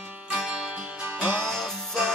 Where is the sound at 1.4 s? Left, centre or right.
Centre.